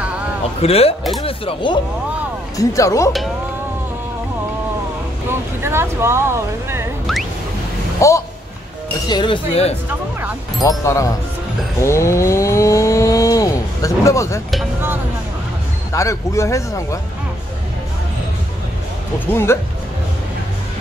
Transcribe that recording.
아, 그래? 에르메스라고? 어. 진짜로? 너무 기대는 하지 마. 왜 그래? 어? 야, 진짜 에르메스네. 이건 진짜 선물 안. 고맙다, 아랑아. 오. 나 지금 뿌려봐도 돼? 안 좋아하는 향이 맡아. 나를 고려해서 산 거야? 응. 어, 좋은데?